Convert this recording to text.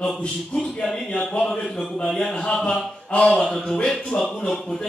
Tunakushukuru tukiamini ya kwamba vile tumekubaliana hapa, hawa watoto wetu hakuna kupotea.